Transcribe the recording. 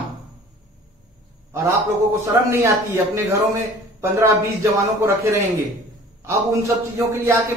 और आप लोगों को शर्म नहीं आती है, अपने घरों में 15-20 जवानों को रखे रहेंगे। अब उन सब चीजों के लिए आके।